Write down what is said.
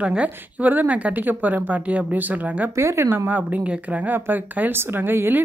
இவர் தான் நான் கட்டிக்க போகிறேன் பாட்டி அப்படின்னு சொல்கிறாங்க. பேர் என்னம்மா அப்படின்னு கேட்குறாங்க. அப்போ கையில் சொல்கிறாங்க, எலி.